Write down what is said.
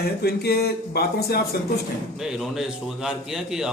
तो इनके बातों से आप संतुष्ट हैं? नहीं, इन्होंने स्वीकार किया कि।